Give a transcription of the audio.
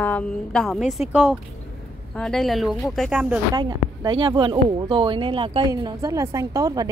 Đỏ Mexico. Đây là luống của cây cam đường canh ạ. Đấy, nhà vườn ủ rồi nên là cây nó rất là xanh tốt và đẹp.